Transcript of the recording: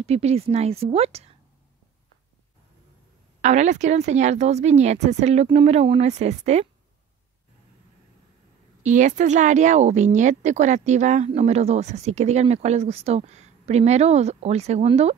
Pipiris nice. What? Ahora les quiero enseñar dos vignettes. Es el look número 1, es este. Y esta es la área o vignette decorativa número 2. Así que díganme cuál les gustó primero o el segundo.